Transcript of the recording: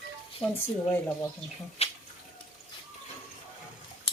มันซื้อไว้แล้วบ่